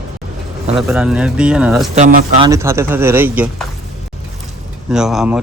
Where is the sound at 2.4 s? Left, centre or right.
Centre.